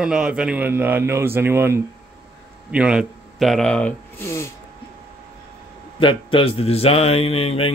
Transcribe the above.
Don't know if anyone knows anyone, you know, that does the design, anything.